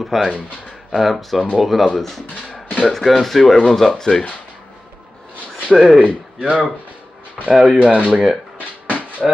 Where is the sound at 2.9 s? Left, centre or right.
Centre.